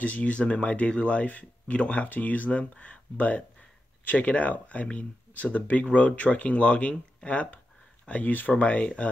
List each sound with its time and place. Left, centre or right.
0.0 s speech: left